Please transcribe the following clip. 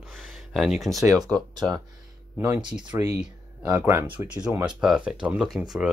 And you can see I've got 93 grams, which is almost perfect. I'm looking for